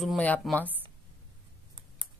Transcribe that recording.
Bozulma yapmaz.